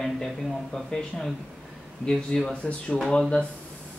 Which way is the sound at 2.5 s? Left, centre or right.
Left.